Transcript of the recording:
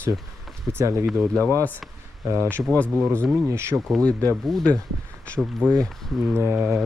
Спеціальне відео для вас, щоб у вас було розуміння, що коли де буде, щоб ви